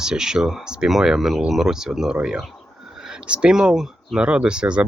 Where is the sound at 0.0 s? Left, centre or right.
Centre.